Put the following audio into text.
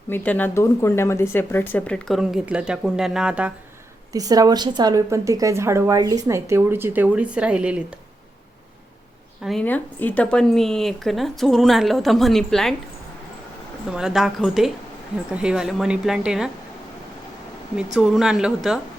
मी त्यांना दोन कुंड्यामध्ये सेपरेट सेपरेट करून घेतलं. त्या कुंड्यांना आता तिसरा वर्ष चालू आहे, पण ती काही झाडं वाढलीच नाही, तेवढीची तेवढीच राहिलेलीत. आणि ना इथं पण मी एक ना चोरून आणलं होतं मनी प्लांट, तुम्हाला दाखवते. हे का, हे वालं मनी प्लांट आहे ना, मी चोरून आणलं होतं.